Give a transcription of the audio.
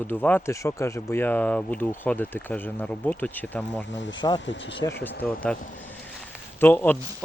Будувати, що, каже, бо я буду уходити, каже, на роботу, чи там можна лишати, чи ще щось, то так. То.